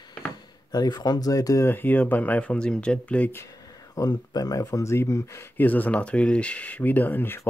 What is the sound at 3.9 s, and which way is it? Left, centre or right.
Speech, left.